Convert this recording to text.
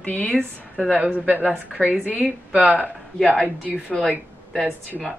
these so that it was a bit less crazy, but yeah, I do feel like there's too much.